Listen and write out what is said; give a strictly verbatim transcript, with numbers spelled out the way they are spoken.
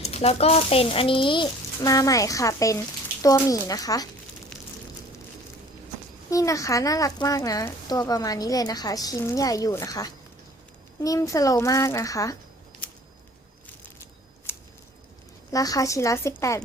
แล้วก็เป็นอันนี้มาใหม่ค่ะเป็นตัวหมีนะคะ นี่นะคะน่ารักมากนะ ตัวประมาณนี้เลยนะคะ ชิ้นใหญ่อยู่นะคะ นิ่ม slow มากนะคะ ราคาชิ้นละ สิบแปด